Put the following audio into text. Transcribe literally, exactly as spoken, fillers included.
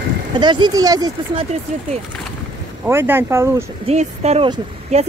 Подождите, я здесь посмотрю цветы. Ой, Дань, получше. Денис, осторожно. Я